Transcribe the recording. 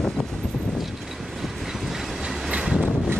(no speech)